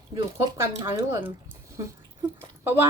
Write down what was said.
อยู่คบกันค่ะทุกคน เพราะว่า